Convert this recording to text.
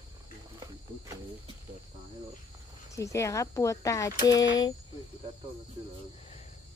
Chỉ chơi cá bùa ta chê.